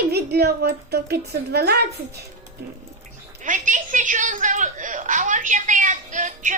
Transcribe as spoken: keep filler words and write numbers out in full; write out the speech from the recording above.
Від нього то п'ятсот дванадцять. Ми тисячу за... А вообще-то я е,